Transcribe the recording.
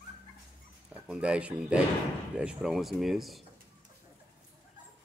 Tá com 10 para 11 meses.